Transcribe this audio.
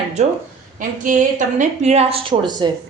નાખજો, એમ કે એ તમને પીળાશ છોડશે.